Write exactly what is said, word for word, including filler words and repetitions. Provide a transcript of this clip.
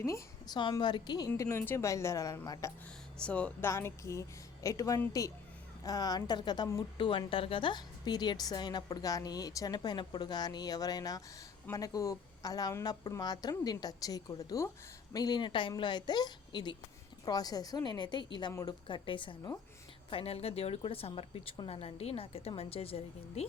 స్వామివారికి ఇంటి నుంచి బయలుదేరాలన్నమాట. సో దానికి ఎటువంటి అంటారు కదా, ముట్టు అంటారు కదా, పీరియడ్స్ అయినప్పుడు కానీ చనిపోయినప్పుడు కానీ ఎవరైనా మనకు అలా ఉన్నప్పుడు మాత్రం దీన్ని టచ్ చేయకూడదు. మిగిలిన టైంలో అయితే ఇది ప్రాసెస్. నేనైతే ఇలా ముడుపు కట్టేశాను. ఫైనల్గా దేవుడికి కూడా సమర్పించుకున్నానండి. నాకైతే మంచిగా జరిగింది.